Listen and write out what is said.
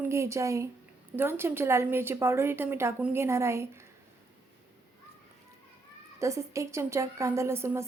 घ्यायचे आहे. 2 चमचे लाल मिरची पावडर इथं मी टाकून घेणार आहे. तसेच 1 चमचा कांदा लसूण.